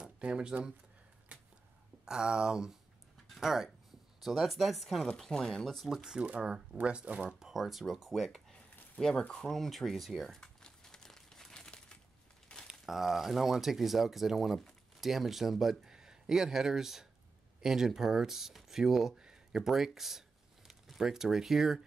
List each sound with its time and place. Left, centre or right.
0.0 s speech: centre
1.3 s a sound: right
2.0 s speech: centre
5.3 s speech: centre
6.0 s speech: centre
7.3 s speech: centre
8.1 s speech: centre
10.4 s crumpling: centre
12.8 s speech: centre
19.1 s a sound: centre
19.6 s a sound: centre
21.0 s speech: centre